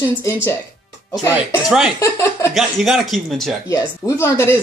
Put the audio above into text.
In check. Okay. That's right. That's right. You got to keep them in check. Yes. We've learned that it is